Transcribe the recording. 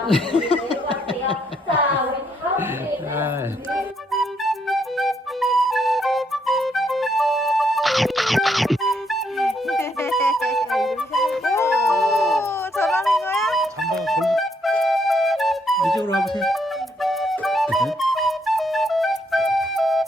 자, 우리 다음 아. 오, 잘하는 거야? 이쪽으로 와보세요.